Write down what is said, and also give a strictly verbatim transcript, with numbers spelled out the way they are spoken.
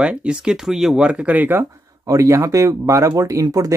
है, इसके थ्रू ये वर्क करेगा। और यहाँ पे बारह वोल्ट इनपुट।